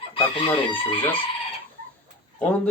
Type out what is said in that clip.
Takımlar oluşturacağız. Onun